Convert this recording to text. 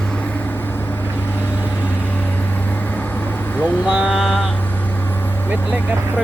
ลงมา เม็ดเล็กครับ